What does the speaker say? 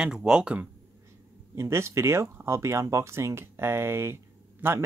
And welcome! In this video, I'll be unboxing a Nightmare.